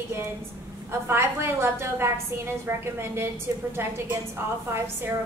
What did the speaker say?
Begins. A 5-way lepto vaccine is recommended to protect against all 5